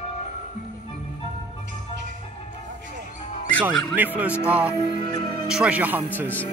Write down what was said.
So, Nifflers are treasure hunters.